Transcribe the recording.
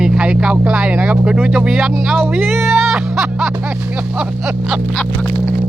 มีใครเข้าใกล้นะครับก็ดูจะเวียงเอาเวียง